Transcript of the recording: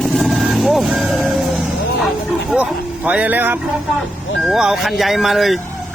โอ้ โอ้ถอยได้แล้วครับ โอ้เอาคันใหญ่มาเลย